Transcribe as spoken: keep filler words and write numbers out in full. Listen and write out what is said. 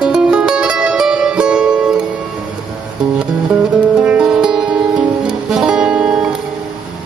(no speech)